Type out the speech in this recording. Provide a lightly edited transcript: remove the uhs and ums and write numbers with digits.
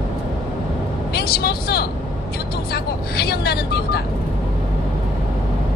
맹심 없어. 교통사고 하역 나는 디우다.